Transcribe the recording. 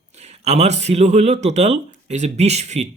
আমার ছিল হলো টোটাল এই যে 20 ফিট।